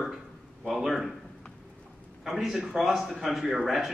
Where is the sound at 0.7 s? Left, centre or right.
Centre.